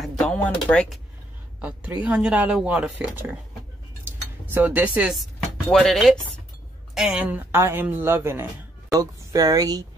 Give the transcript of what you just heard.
I don't want to break a $300 water filter. So this is what it is, and I am loving it. Look very